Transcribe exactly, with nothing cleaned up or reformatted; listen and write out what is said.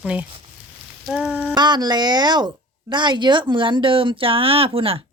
นี่ บ้านแล้วได้เยอะเหมือนเดิมจ้าพูน่ะ